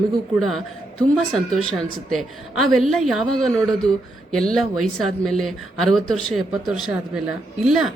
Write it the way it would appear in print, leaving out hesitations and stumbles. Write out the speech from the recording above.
ನಮಗೂ ಕೂಡ ತುಂಬ ಸಂತೋಷ ಅನಿಸುತ್ತೆ. ಅವೆಲ್ಲ ಯಾವಾಗ ನೋಡೋದು? ಎಲ್ಲ ವಯಸ್ಸಾದ ಮೇಲೆ, 60 ವರ್ಷ 70 ವರ್ಷ ಆದಮೇಲೆ ಇಲ್ಲ.